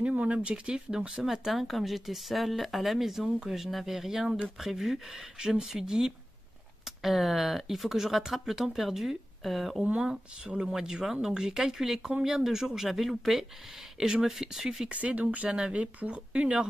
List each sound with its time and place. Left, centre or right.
0.0 s speech: right; by 1.3 s centre
1.3 s speech: centre
10.7 s speech: centre
14.9 s speech: right